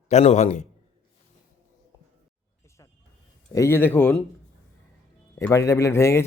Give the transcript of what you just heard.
কেন ভাঙে। এই যে দেখুন, এই বাটিটা বিলেট ভেঙে গেছে।